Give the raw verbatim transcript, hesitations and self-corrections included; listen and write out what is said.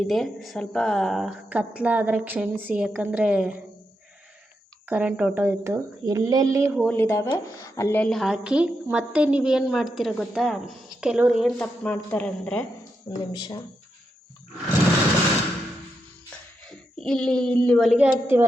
ಇದೆ. ಸ್ವಲ್ಪ ಕತ್ತಲಾದರೆ ಕ್ಷಮಿಸಿ, ಯಾಕಂದರೆ ಕರೆಂಟ್ ಹೊರ್ಟೋಯಿತು. ಎಲ್ಲೆಲ್ಲಿ ಹೋಲಿದ್ದಾವೆ ಅಲ್ಲಲ್ಲಿ ಹಾಕಿ. ಮತ್ತು ನೀವೇನು ಮಾಡ್ತೀರ ಗೊತ್ತಾ, ಕೆಲವ್ರು ಏನು ತಪ್ಪು ಮಾಡ್ತಾರೆ ಅಂದರೆ, ಒಂದು ನಿಮಿಷ, ಇಲ್ಲಿ ಇಲ್ಲಿ ಹೊಲಿಗೆ ಹಾಕ್ತೀವಲ್ಲ.